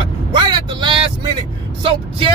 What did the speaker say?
Right at the last minute. So